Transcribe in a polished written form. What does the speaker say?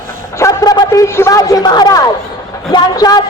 छत्रपती शिवाजी महाराज यांच्या.